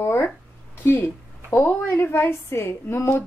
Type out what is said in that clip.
Que ou ele vai ser no